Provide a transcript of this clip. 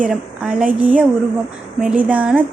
அழகிய உருவம், மெலிதான.